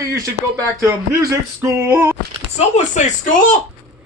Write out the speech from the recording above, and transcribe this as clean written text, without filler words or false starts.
You should go back to music school. Someone say school?